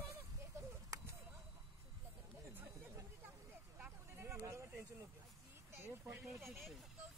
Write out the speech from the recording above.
Tension. हे पकड.